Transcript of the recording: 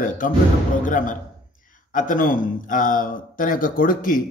Computer programmer, అతను తన యొక్క కొడుక్కి.